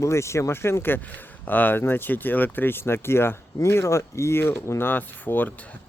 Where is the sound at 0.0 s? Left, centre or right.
Left.